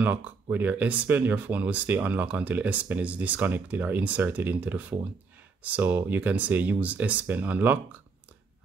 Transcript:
Unlock with your S Pen, your phone will stay unlocked until the S Pen is disconnected or inserted into the phone. So you can say use S Pen unlock.